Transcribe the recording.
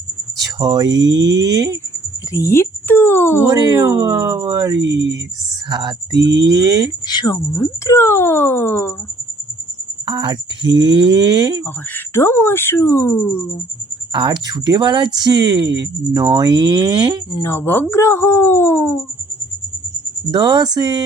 ছয়ে ঋতু। ওরে বাবারে। সাতে সমুদ্র। আটে অষ্টবসু। আর ছুটে পালাচ্ছে। নয়ে নবগ্রহ। দশে।